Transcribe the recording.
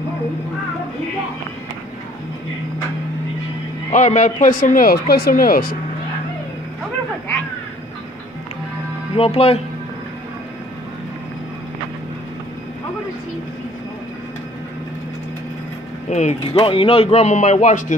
All right, man, play something else. Play something else. I'm gonna play that. You want to play? I'm gonna change these songs. You know your grandma might watch this.